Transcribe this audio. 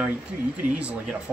You could easily get a